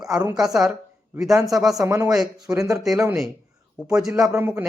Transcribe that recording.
अरुण कासार, विधानसभा समन्वयक सुरेंद्र तेलवणे, उपजिल्हाप्रमुख.